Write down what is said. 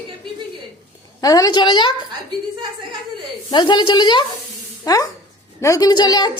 দাদু তাহলে চলে যাক, দাদু তাহলে চলে যাক। হ্যাঁ দাদু কিন্তু চলে যাচ্ছে।